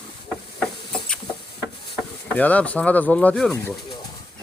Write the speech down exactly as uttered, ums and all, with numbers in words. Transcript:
Ya abi sana da zorla diyorum bu.